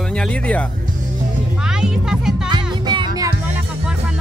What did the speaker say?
Doña Lidia. Ay, está sentada. A mí me habló la papor cuando